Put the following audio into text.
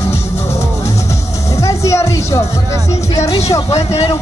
Dejá el cigarrillo, porque sin cigarrillo podés tener un